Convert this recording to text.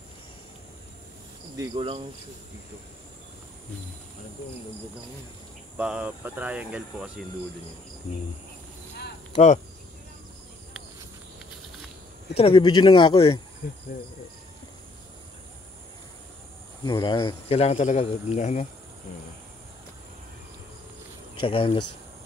Hindi ko lang sure dito. Alam ko, ang ganda lang yun. Pa-triangle po kasi yung dulo niya. Oh. Ito, nagbibideo na nga ako eh. Ano, wala. Kailangan talaga, ano? Tsaka.